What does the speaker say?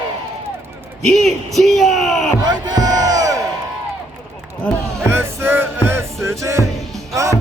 이지야! 화이팅! SSG.